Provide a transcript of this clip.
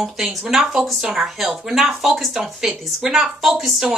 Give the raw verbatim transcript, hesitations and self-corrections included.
things. We're not focused on our health. We're not focused on fitness. We're not focused on